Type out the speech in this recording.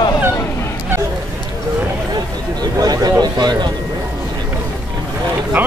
Fire.